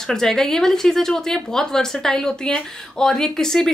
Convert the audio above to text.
कर जाएगा। ये वाली चीज़ें जो होती हैं बहुत वर्सेटाइल होती हैं और ये किसी भी